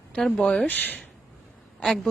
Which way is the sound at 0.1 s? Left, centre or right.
Centre.